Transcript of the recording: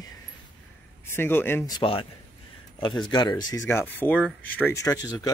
Single in spot of his gutters. He's got 4 straight stretches of gutters.